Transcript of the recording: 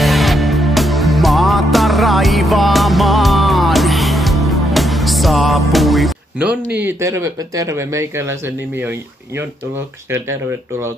Maata raivaamaan saapui. No niin, tervepä terve. Meikäläisen nimi on Jonttu Loks ja tervetuloa.